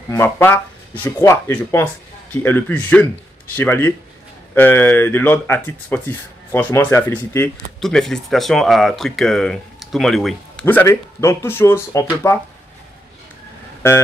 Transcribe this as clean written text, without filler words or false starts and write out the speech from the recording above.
Pour ma part, je crois et je pense qu'il est le plus jeune chevalier de l'ordre à titre sportif. Franchement, c'est à féliciter. Toutes mes félicitations à truc tout le. Vous savez, dans toute chose, on ne peut pas.